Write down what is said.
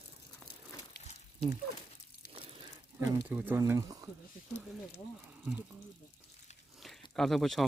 ยังอยู่ตัวหนึ่ง ครับท่านผู้ชม